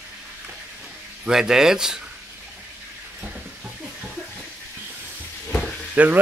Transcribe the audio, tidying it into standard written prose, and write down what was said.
Vedeți? Deci.